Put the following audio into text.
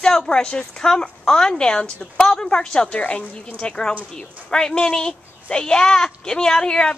So precious. Come on down to the Baldwin Park Shelter and you can take her home with you. Right, Minnie? Say, yeah, get me out of here. I've